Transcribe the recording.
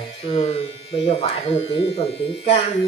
Ừ, bây giờ vải không tính, còn tính cam.